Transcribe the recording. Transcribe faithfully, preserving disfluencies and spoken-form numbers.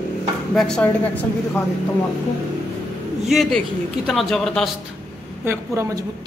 Back side का axle भी दिखा देता हूँ आपको। ये देखिए कितना ज़बरदस्त एक पूरा मजबूत।